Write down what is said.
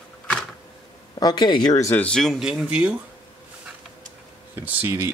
Okay, here is a zoomed in view. You can see the